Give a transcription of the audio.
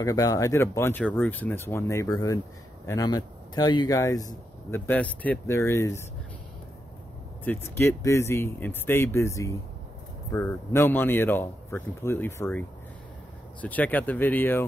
About, I did a bunch of roofs in this one neighborhood, and I'm gonna tell you guys the best tip there is to get busy and stay busy for no money at all, for completely free. So check out the video.